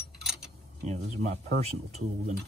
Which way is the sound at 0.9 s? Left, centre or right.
Right.